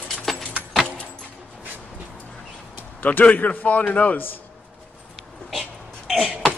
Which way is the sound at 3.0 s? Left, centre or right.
Left.